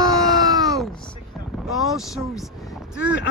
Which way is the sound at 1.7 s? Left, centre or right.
Centre.